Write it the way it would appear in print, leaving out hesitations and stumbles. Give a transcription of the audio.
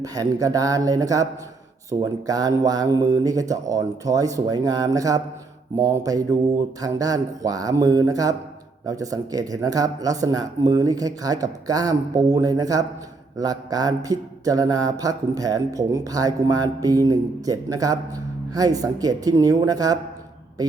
แผ่นกระดานเลยนะครับ ส่วนการวางมือนี่ก็จะอ่อนช้อยสวยงามนะครับ มองไปดูทางด้านขวามือนะครับ เราจะสังเกตเห็นนะครับ ลักษณะมือนี่คล้ายๆ กับก้ามปูเลยนะครับ หลักการพิจารณาพระขุนแผนผงพายกุมารปี 17 นะครับ ให้สังเกตที่นิ้วนะครับ ปี